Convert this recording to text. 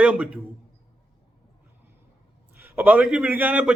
പറ്റുമോ? അപ്പൊ അതൊക്കെ വിഴുങ്ങാനേ.